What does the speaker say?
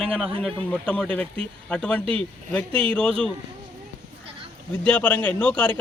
తెలంగాణ సాధించినటువంటి మొట్టమొదటి వ్యక్తి. అటువంటి వ్యక్తి ఈరోజు విద్యాపరంగా ఎన్నో కార్యక్రమాలు.